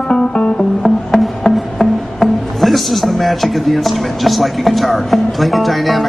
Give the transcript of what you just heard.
This is the magic of the instrument, just like a guitar. Playing it dynamic.